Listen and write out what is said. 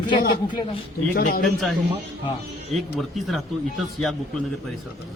कुठले? एक डेक्कनचा आहे, एक वरतीच राहतो, इथंच या गोकुळनगर परिसरात.